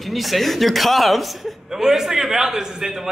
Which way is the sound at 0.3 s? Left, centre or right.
Centre.